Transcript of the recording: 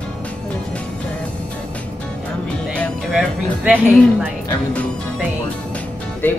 Pay attention to everything. I mean, everything, like every little thing. They